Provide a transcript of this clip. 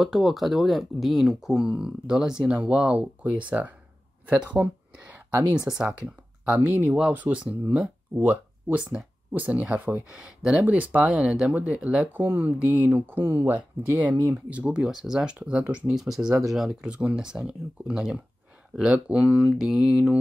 Pogotovo kada ovdje dinukum dolazi nam vav koji je sa fethom, a mim sa sakinom. A mim i vav su usni, m, w, usne, usni harfovi. Da ne bude spajanje, da bude lekum dinukum wa, gdje je mim izgubio se. Zašto? Zato što nismo se zadržali kroz gunne na njemu. Lekum.